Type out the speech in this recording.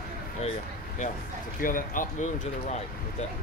There you go. Yeah. So feel that up moving to the right with that.